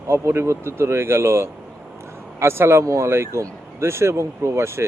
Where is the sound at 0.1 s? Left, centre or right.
Right.